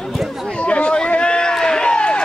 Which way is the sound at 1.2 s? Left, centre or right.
Left.